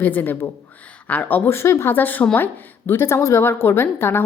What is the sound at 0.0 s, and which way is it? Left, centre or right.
A woman's voice, left.